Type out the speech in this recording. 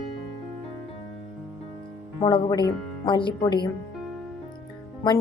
മുളക് പൊടിയും മല്ലിപ്പൊടിയും.